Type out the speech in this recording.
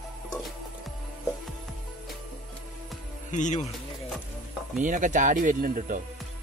മീനൊക്കെ ചാടി വരുന്നുണ്ട് കേട്ടോ.